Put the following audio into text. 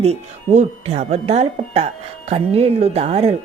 ఒట్టి అబద్ధాల పుట్ట, కన్నీళ్లు దారలు.